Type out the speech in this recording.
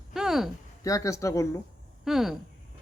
হুম। কে কেসটা করলো? হুম।